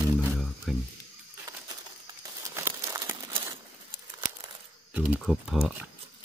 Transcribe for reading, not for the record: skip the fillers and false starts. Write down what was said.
เห็นบ่ดอกเพิ่น ตูมครบเพาะ